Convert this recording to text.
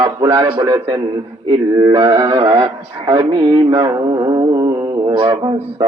রব্বুল আলামিন বলেছেন ইল্লা হামিমা ওয়া।